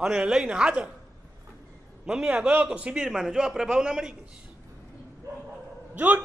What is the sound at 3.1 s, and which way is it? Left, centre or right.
A man's voice, centre.